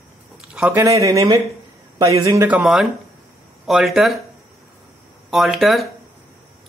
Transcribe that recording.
How can I rename it? By using the command alter alter.